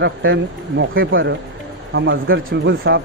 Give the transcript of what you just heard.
Time मौके पर हम असगर चुलबुल साहब।